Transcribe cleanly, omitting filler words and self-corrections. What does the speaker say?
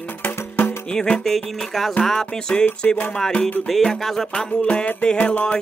Inventei de me casar, pensei de ser bom marido. Dei a casa pra mulher, dei relógio.